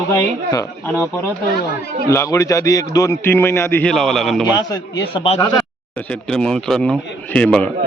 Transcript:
आहे. आणि परत लागवडीच्या आधी 1, 2, 3 महिने आधी हे लावावं लागेल तुम्हाला. हे बाजूचं. शेतकरी मित्रांनो, हे बघा.